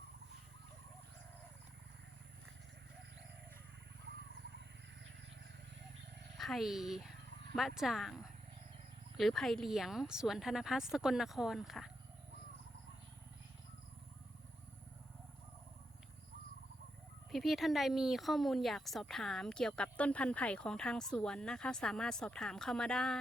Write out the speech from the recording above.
ไผ่ บะจ่าง หรือไผ่เหลียงสวนธนพัฒน์สกลนครค่ะ พี่ๆท่านใดมีข้อมูลอยากสอบถามเกี่ยวกับต้นพันธุ์ไผ่ของทางสวนนะคะ สามารถสอบถามเข้ามาได้